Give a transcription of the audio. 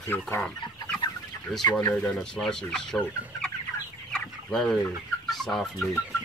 Here come. This one they're gonna slice his throat. Very soft meat.